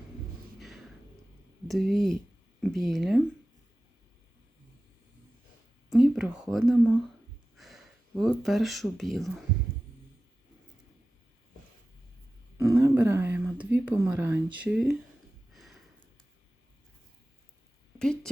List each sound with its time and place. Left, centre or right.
0.6 s music: centre
1.6 s speech: centre
5.9 s speech: centre
12.5 s speech: centre
15.5 s a sound: centre
18.0 s speech: centre